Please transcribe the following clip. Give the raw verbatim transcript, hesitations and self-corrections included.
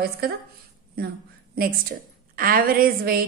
కదా. Next average weight.